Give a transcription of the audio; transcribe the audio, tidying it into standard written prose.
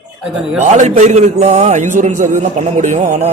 அதுக்கான வாழை பயிர்களுக்கெல்லாம் இன்சூரன்ஸ் அதுலாம் பண்ண முடியும். ஆனால்.